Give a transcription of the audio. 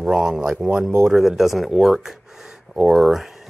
Wrong, like one motor that doesn't work or